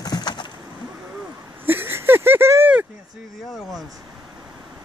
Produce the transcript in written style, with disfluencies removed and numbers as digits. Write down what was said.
I can't see the other ones.